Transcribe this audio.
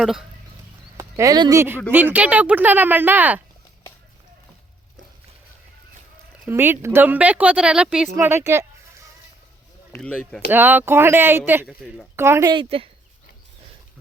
ನೋಡು, ಏನು ನಿನ್ ಕೆಟ್ಟೋಗ್ಬಿಟ್ನ ನಮ್ಮಣ್ಣ. ಮೀಟ್ ದಮ್ಬೇಕು ಆ ಥರ ಎಲ್ಲ ಪೀಸ್ ಮಾಡಕ್ಕೆ. ಇಲ್ಲ ಐತೆ. ಆ, ಕೋಣೆ ಐತೆ. ಅವಶ್ಯಕತೆ ಇಲ್ಲ. ಕೋಣೆ ಐತೆ.